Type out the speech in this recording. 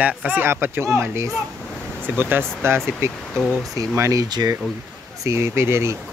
Kasi apat yung umalis. Si Butasta, si Picto, si manager, o si Federico.